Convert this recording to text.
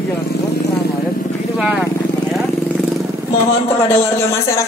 Jalan keluar keramaian seperti ini, Bang. Ya. Mohon kepada warga masyarakat.